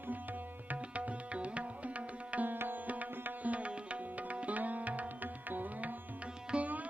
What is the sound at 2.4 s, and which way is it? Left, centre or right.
Music, right.